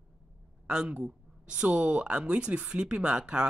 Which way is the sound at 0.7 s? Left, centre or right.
Right.